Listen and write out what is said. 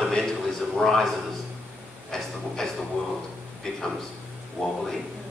Fundamentalism rises as the world becomes wobbly.